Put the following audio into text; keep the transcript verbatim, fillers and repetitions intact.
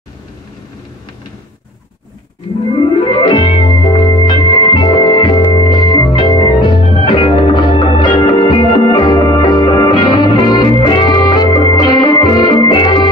(no speech)